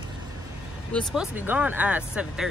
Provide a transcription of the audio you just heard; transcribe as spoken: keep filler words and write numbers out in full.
We were supposed to be gone at seven thirty.